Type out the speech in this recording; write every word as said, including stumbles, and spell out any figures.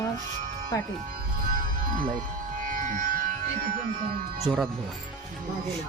Patil. Light जोरात बोला.